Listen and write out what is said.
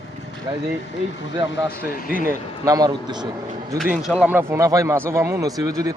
Guys, এই খুঁজে আমরা আসছে দিনে নামার উদ্দেশ্য। যদি ইনশাল্লাহ আমরা ফোনা পাই, মাছও পামু নসিবে যদি।